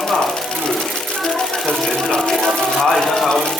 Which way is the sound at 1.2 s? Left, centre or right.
Centre.